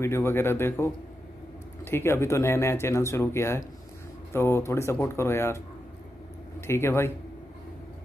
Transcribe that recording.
Video वगैरह देखो, ठीक है। अभी तो नया नया चैनल शुरू किया है तो थोड़ी सपोर्ट करो यार, ठीक है भाई।